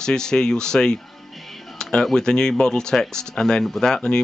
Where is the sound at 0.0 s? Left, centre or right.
Centre.